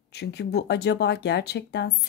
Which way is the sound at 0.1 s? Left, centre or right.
Left.